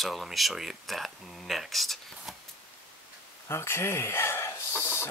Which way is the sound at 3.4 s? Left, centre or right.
Left.